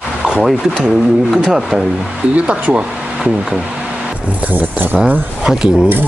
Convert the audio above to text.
거의 끝에, 여기 끝에 왔다, 여기. 이게 딱 좋아. 그러니까요. 당겼다가 확인.